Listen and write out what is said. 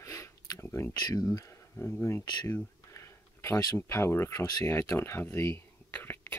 I'm going to apply some power across here. I don't have the correct